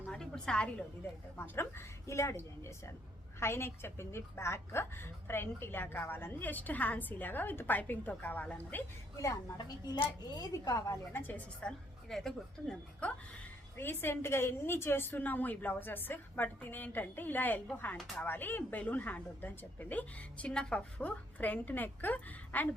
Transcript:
అన్నమాట. ఇప్పుడు శారీలో ఇదైతే మాత్రం ఇలా డిజైన్ చేశాను. హై నెక్ చెప్పింది, బ్యాక్ ఫ్రంట్ ఇలా కావాలని, జస్ట్ హ్యాండ్స్ ఇలాగా విత్ పైపింగ్తో కావాలన్నది ఇలా అన్నమాట. మీకు ఇలా ఏది కావాలి అన్నా చేసిస్తాను. ఇదైతే గుర్తుందా మీకు? రీసెంట్గా ఎన్ని చేస్తున్నాము ఈ బ్లౌజెస్. బట్ తినేంటంటే ఇలా ఎల్బో హ్యాండ్ కావాలి, బెలూన్ హ్యాండ్ వద్దని చెప్పింది. చిన్న puff, front neck and.